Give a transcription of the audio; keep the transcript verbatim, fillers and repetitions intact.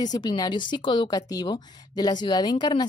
Disciplinario Psicoeducativo de la ciudad de Encarnación.